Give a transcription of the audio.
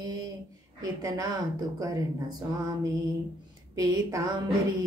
इतना तो करना स्वामी। पीताम्बरी।